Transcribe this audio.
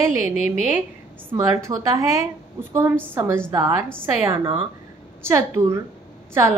लेने में समर्थ होता है, उसको हम समझदार, सयाना, चतुर, चालाक।